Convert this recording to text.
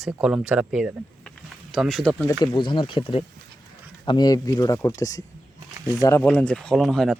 কলম চারা পেয়ে যাবেন। তো আমি শুধু আপনাদেরকে বোঝানোর ক্ষেত্রে আমি এই ভিডিওটা করতেছি। যারা বলেন যে ফলন হয় না।